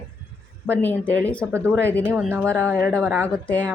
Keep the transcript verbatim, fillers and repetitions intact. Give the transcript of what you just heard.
ಬನ್ನಿ ಅಂತೇಳಿ. ಸ್ವಲ್ಪ ದೂರ ಇದ್ದೀನಿ, ಒನ್ ಅವರ ಎರಡು ಅವರ್ ಆಗುತ್ತೆ.